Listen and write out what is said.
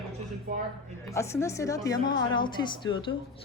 Aslında Sedat Yamaha R6 istiyordu.